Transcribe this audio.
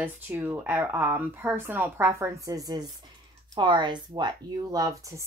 To personal preferences as far as what you love to